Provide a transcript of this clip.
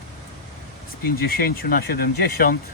Z 50 na 70.